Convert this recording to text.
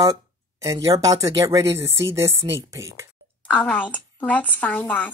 And you're about to get ready to see this sneak peek. Alright, let's find that.